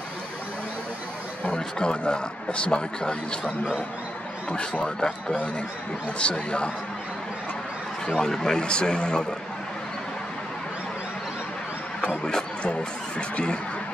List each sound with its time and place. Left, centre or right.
1.4 s a man's voice: left
4.8 s a man's voice: left
8.2 s a man's voice: centre
8.6 s a man's voice: left